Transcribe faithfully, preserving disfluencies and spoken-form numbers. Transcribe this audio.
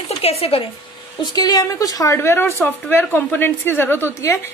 तो कैसे करें, उसके लिए हमें कुछ हार्डवेयर और सॉफ्टवेयर कंपोनेंट्स की जरूरत होती है।